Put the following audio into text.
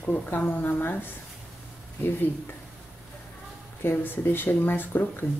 Colocar a mão na massa, evita, porque aí você deixa ele mais crocante.